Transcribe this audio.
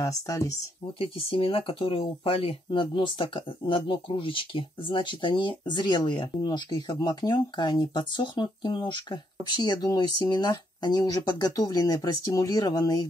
Остались вот эти семена, которые упали на дно кружечки. Значит, они зрелые. Немножко их обмакнем, пока они подсохнут немножко. Вообще, я думаю, семена, они уже подготовленные, простимулированные.